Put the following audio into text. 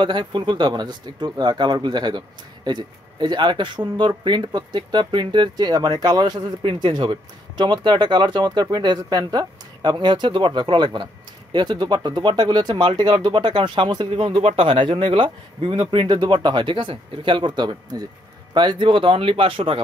দেখাই, ফুল খুলতে হবে না, জাস্ট একটু কালারগুলো দেখাই দাও। এই যে আরেকটা সুন্দর প্রিন্ট, প্রত্যেকটা প্রিন্টের মানে কালারের সাথে সাথে প্রিন্ট চেঞ্জ হবে। চমৎকার একটা কালার, চমৎকার প্রিন্ট। এই হচ্ছে প্যান্টটা এবং এই হচ্ছে দুপাট্টা, খোলা লাগবে না। এই হচ্ছে দুপাট্টা। দুপাট্টাগুলো হচ্ছে মাল্টি কালার দুপাট্টা, কারণ শামু সিল্কের কোনো দুপাট্টা হয় না, এই জন্য এগুলো বিভিন্ন প্রিন্টের দুপাট্টা হয়, ঠিক আছে? একটু খেয়াল করতে হবে। এই যে প্রাইস দিব কত? অনলি 500 টাকা।